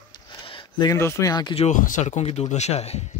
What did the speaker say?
लेकिन दोस्तों यहाँ की जो सड़कों की दुर्दशा है।